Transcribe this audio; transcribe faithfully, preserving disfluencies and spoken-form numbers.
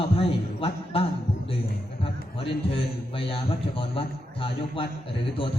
อบให้วัดบ้านบุเดือนะครับขอเรียนเชิญไวยาวัจกรวัดทายกวัดหรือตัว